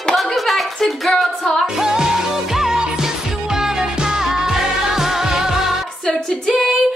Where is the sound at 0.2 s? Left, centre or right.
Centre.